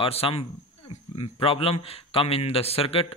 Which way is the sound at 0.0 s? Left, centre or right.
Centre.